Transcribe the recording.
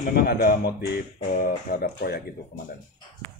Memang ada motif terhadap proyek itu, Komandan?